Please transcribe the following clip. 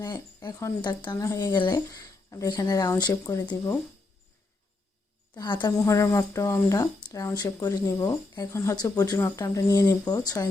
এখন দাগ টানা হয়ে গেলে আমরা এখানে রাউন্ড শেপ করে দিব। তো হাতার মোহরের মাপটাও আমরা রাউন্ড শেপ করে নিব। এখন হচ্ছে বডির মাপটা আমরা নিয়ে নিব 6।